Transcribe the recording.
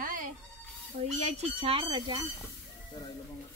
Hoy hay chicharra ya.